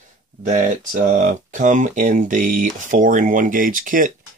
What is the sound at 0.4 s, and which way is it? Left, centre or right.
Speech, right.